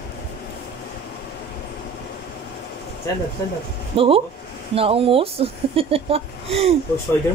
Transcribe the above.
Stand up, stand up. Oh, naungos. Oh, Spider.